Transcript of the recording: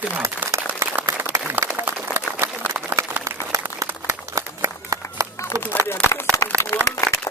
Den Hafen. Gucken wir der Küstentour.